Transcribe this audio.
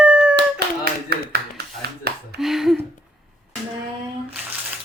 아, 이제 다 잊었어. 네.